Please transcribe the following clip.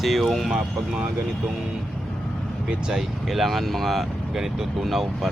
Kasi yung pag mga ganitong pechay, kailangan mga ganito tunaw.